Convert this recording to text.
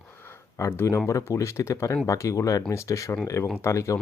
আর 2 নম্বরে পুলিশ দিতে পারেন, বাকিগুলো অ্যাডমিনিস্ট্রেশন এবং তালিকা।